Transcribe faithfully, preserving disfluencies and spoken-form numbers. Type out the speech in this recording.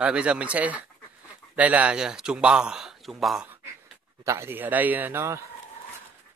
Rồi bây giờ mình sẽ, đây là chuồng bò, chuồng bò. Hiện tại thì ở đây nó.